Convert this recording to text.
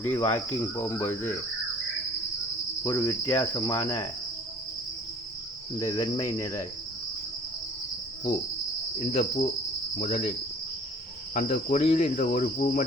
இப்படி வாக்கிங் போகும்பொழுது ஒரு வித்தியாசமான இந்த வெண்மை நிற பூ, இந்த பூ முதலில் அந்த கொடியில் இந்த ஒரு பூ.